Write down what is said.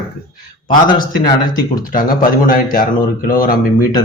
பாதரசத்தின் அடர்த்தி கொடுத்துட்டாங்க 13,600 kilogram metre.